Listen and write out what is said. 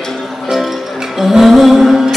Oh.